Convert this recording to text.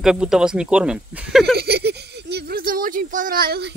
Как будто вас не кормим. Мне просто очень понравилось.